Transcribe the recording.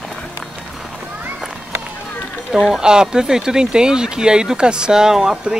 Então, a prefeitura entende que a educação, a